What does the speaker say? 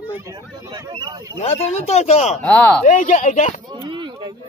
না তো। হ্যাঁ। এই যে এটা।